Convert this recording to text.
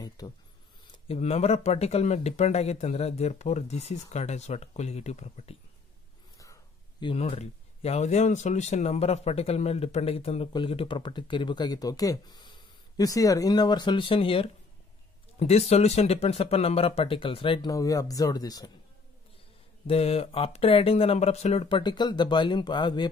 ಆಯಿತು. ಈಗ number of particle ಮೇಲೆ ಡಿಪೆಂಡ್ ಆಗೈತೆ ಅಂದ್ರೆ, therefore this is called as what? Colligative property. ಇವು ನೋಡ್ರಿ, ಯಾವುದೇ ಒಂದು solution number of particle ಮೇಲೆ ಡಿಪೆಂಡ್ ಆಗಿತ್ತು ಅಂದ್ರೆ colligative property ಕರಿಬೇಕಾಗಿತ್ತು. Okay, you see here in our solution here, this solution depends upon number of particles, right? Now we observed this one. The after adding the number of solute particle, the boiling.